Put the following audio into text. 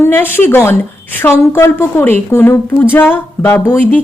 সন্ন্যাসীগণ সংকল্প করে কোনো পূজা বা বৈদিক।